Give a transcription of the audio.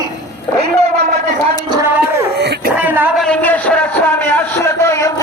రెండో బహుమతి సాధించిన వారు శ్రీ నాగలింగేశ్వర స్వామి ఆశీస్సులతో.